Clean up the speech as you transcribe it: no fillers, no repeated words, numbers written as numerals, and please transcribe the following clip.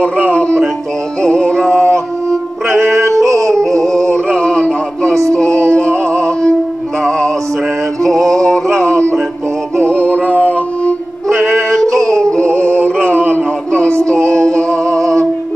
Пред обора, пред обора на два стола, насред двора, пред обора на два стола.